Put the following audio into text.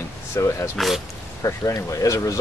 So it has more pressure anyway. As a result,